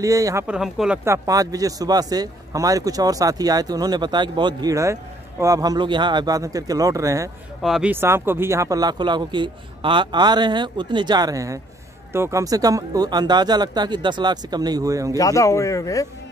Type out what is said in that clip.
लिए यहाँ पर हमको लगता है 5 बजे सुबह से हमारे कुछ और साथी आए थे, उन्होंने बताया कि बहुत भीड़ है और अब हम लोग यहाँ अभिवादन करके लौट रहे हैं। और अभी शाम को भी यहाँ पर लाखों लाखों की आ रहे हैं, उतने जा रहे हैं, तो कम से कम अंदाज़ा लगता है कि 10 लाख से कम नहीं हुए होंगे, ज़्यादा हुए होंगे।